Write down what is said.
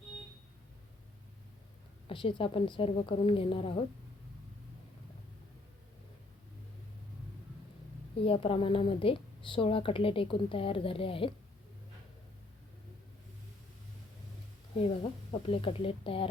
असेच आपण सर्व करून घेणार आहोत. या प्रमाणामध्ये 16 कटलेट एकूण तयार झाले आहेत. हे बघा, आपले कटलेट तयार.